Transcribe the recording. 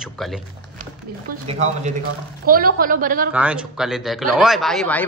छुपकली? बिल्कुल। दिखाओ मुझे, दिखाओ। खोलो खोलो बर्गर। कहाँ है छुपकली? देख लो। ओए भाई भाई।